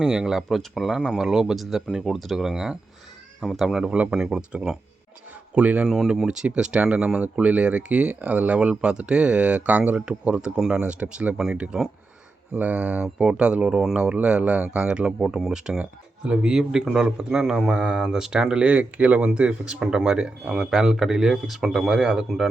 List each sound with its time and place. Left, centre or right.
0.0 s a man's voice: centre
3.4 s speech: centre
4.1 s a man's voice: centre
5.5 s speech: right
6.2 s a man's voice: centre
13.2 s a man's voice: centre
15.8 s speech: right
16.4 s a man's voice: centre